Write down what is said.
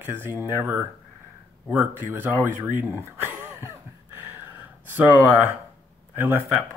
Because he never worked. He was always reading. So I left that